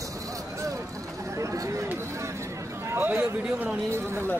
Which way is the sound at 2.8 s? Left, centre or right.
Right.